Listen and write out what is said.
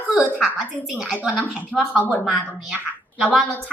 คือถามว่าจริงๆอะไอตัวน้ำแข็งที่ว่าเขาบดมาตรงนี้อะค่ะเราว่ารสชา